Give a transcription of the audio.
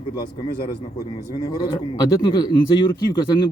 Будь ласка, ми зараз знаходимося в Звенигородському. А де тут ну, це Юрківка, це не.